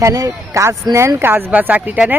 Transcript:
এখানে কাজ নেন, কাজ বা চাকরিটা নেন।